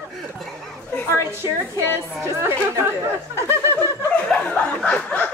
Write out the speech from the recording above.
All right, share a kiss. Just kidding, don't do it.